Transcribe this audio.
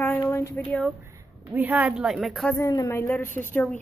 Challenge video. We had like my cousin and my little sister. We